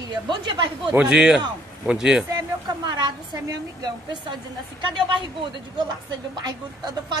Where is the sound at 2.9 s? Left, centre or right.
Right.